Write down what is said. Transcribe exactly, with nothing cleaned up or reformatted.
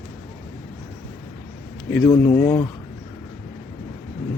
ಇದು ನೋವಾ.